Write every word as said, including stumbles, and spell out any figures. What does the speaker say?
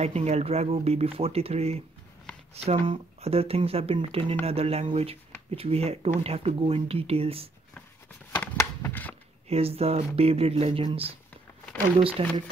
Lightning L-Drago, B B forty-three. Some other things have been written in other language, which we ha don't have to go in details. Here's the Beyblade Legends, all those standard.